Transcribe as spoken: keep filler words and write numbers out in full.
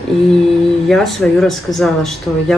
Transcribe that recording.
И я свою рассказала, что я